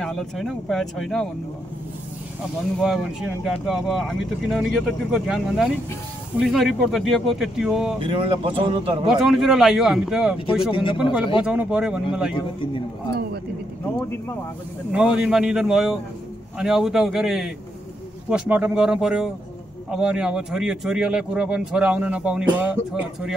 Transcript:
हालत छैन, उपाय छैन भन्नुभयो। अब भन्नुभयो भनेपछि अनि त्यहाँ त अब हामी त किनभने यतातिरको ध्यान भन्दा नि पुलिसमा रिपोर्ट त दिएको त्यति हो, बचाउनुतिर लाग्यो। हामी त पैसा भन्दा पनि पहिला बचाउनु पऱ्यो भन्नेमा लाग्यो। 9 दिनमा निधन भयो। अनि अब त के अरे पोस्टमार्टम गर्नु पऱ्यो। अब अनि अब छोरीहरूलाई कुरा पनि छोरा आउन नपाउने भयो, छोरी।